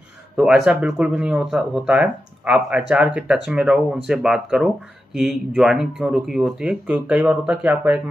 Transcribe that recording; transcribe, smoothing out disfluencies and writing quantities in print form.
तो ऐसा बिल्कुल भी नहीं होता है। आप HR के टच में रहो, उनसे बात करो कि ज्वाइनिंग क्यों रुकी होती है, क्योंकि कई बार होता है कि आपका एक